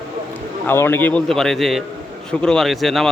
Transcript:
আবার অনেকেই বলতে পারে যে শুক্রবার গেছে নামাজ।